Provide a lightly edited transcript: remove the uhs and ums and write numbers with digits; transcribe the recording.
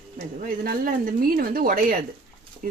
மெதுவாக இது நல்லா இந்த மீன் வந்து உடையாது.